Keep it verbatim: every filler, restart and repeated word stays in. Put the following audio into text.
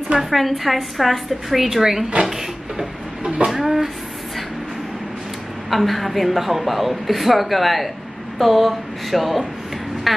It's my friend's house first, a pre-drink. Yes. I'm having the whole bowl before I go out, for sure.